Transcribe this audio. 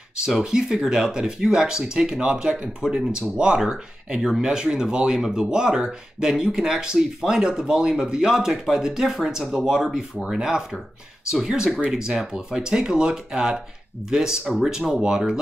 So he figured out that if you actually take an object and put it into water and you're measuring the volume of the water, then you can actually find out the volume of the object by the difference of the water before and after. So here's a great example. If I take a look at this original water,